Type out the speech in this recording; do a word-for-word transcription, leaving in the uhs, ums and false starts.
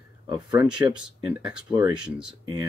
of friendships and explorations. And